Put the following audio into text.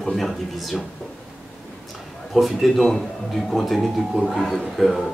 Première division. Profitez donc du contenu du cours que